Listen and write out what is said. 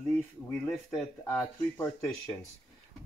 We lifted three partitions.